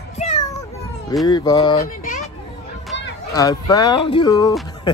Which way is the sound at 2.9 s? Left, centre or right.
Left.